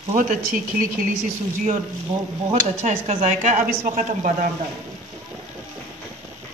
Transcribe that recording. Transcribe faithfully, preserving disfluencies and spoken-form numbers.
बहुत अच्छी खिली खिली सी सूजी और बहुत अच्छा इसका जायका है। अब इस वक्त हम बादाम डालेंगे।